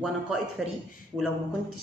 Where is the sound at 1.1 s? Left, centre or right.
Centre.